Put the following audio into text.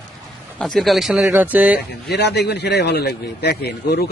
আজকের কালেকশনের এটা হচ্ছে, দেখেন, যেটা দেখবেন সেটাই ভালো লাগবে। দেখেন গরু।